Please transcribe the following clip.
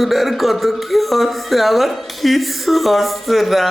ওনার কত কি হচ্ছে, আমার কিছু হচ্ছে না।